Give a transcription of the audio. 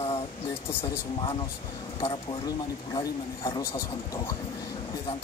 De estos seres humanos para poderlos manipular y manejarlos a su antojo. Le dan.